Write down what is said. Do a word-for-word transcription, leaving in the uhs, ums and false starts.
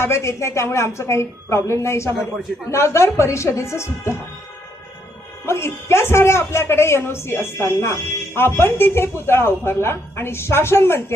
ताब्यात येत नाही, त्यामुळे आमचं काही प्रॉब्लेम नाही याच्यामध्ये. नगर परिषदेचं सुद्धा. मग इतक्या साऱ्या आपल्याकडे एनओसी असताना आपण तिथे पुतळा उभारला आणि शासन म्हणते.